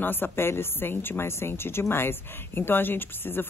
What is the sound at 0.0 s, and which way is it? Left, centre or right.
Speech, left.